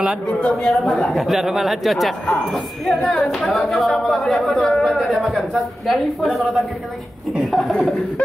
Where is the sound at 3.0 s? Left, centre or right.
Centre.